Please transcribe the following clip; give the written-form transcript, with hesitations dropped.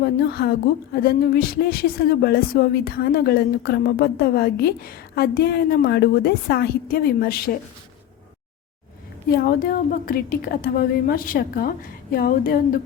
ಹಾಗೂ ಅದನ್ನು ವಿಶ್ಲೇಷಿಸಲು ಬಳಸುವ ವಿಧಾನಗಳನ್ನು ಕ್ರಮಬದ್ಧವಾಗಿ ಅಧ್ಯಯನ ಮಾಡುವುದೇ ಸಾಹಿತ್ಯ ವಿಮರ್ಶೆ. ಯಾವುದೇ ಒಬ್ಬ ಕ್ರಿಟಿಕ್ ಅಥವಾ ವಿಮರ್ಶಕ ಯಾವುದೇ ಒಂದು.